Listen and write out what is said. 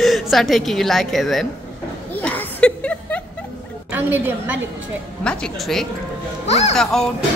So I take it you like it then? Yes. I'm going to do a magic trick. Magic trick? With the old